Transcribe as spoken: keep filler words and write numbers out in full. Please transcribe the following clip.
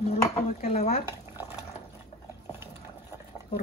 No lo tuve que lavar.